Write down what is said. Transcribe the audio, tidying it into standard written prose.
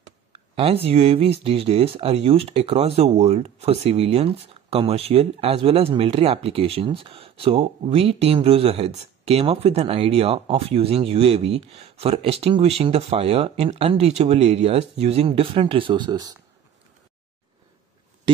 As UAVs these days are used across the world for civilians, commercial as well as military applications, so we Team Bruiserheads came up with an idea of using UAV for extinguishing the fire in unreachable areas using different resources.